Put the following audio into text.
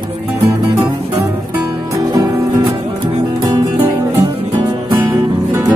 (no speech)